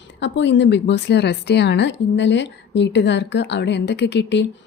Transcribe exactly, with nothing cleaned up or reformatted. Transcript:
അപ്പോൾ ഇന്ന് big ബോസിലെ rest ആണ്. ഇന്നലെ വീട്ടുകാർക്ക് അവിടെ എന്തൊക്കെ കിട്ടി?